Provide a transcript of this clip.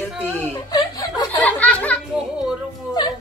Guilty. Urong-urong.